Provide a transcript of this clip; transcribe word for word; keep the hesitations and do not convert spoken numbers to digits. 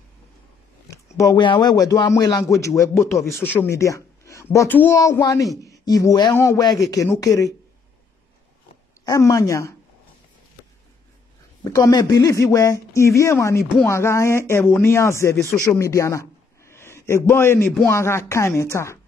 But we are where we do amu language we gboto of social media. But wo wani ibu e hon we ge kenu kere. E manya. Because me believe we if you want ni bun aga e wo ni aze the social media na. Egbon e ni bun aga kan meta.